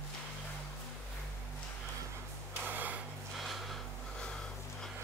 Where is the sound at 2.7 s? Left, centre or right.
Right.